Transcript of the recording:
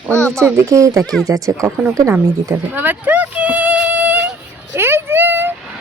ও নিচের দিকে তাকিয়ে যাচ্ছে, কখন ওকে নামিয়ে দিতে হবে। বাবা টুকি, এই যে।